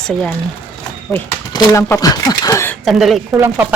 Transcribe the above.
Ayan. Uy, kulang pa. Sandali, kulang pa.